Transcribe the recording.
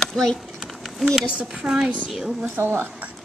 Like me to surprise you with a look.